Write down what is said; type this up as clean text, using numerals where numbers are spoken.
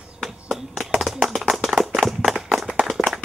Sportive.